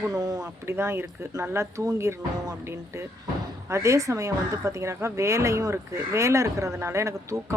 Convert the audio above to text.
அப்படி தான் இருக்குது, நல்லா தூங்கிடணும் அப்படின்ட்டு. அதே சமயம் வந்து பார்த்திங்கனாக்கா வேலையும் இருக்குது. வேலை இருக்கிறதுனால எனக்கு தூக்கம்.